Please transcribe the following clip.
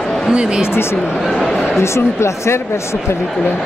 Muy bien. Listísima. Y es un placer ver sus películas.